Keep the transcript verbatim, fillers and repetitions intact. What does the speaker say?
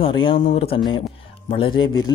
അറിയാവുന്നവർ തന്നെ വളരെ വിരൽ.